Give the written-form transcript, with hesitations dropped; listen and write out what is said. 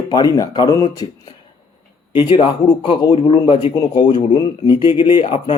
পারি না। কারণ হচ্ছে এই যে রাহু রক্ষা কবচ বলুন বা যে কোনো কবচ বলুন, নিতে গেলে আপনার